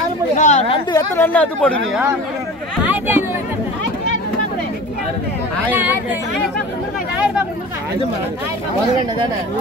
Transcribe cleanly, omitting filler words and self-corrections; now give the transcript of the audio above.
நண்டு எத்தனை நண்டு அத்து போடுவீங்க?